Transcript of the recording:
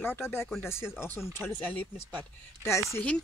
Lauterberg und das hier ist auch so ein tolles Erlebnisbad. Da ist hier hinten.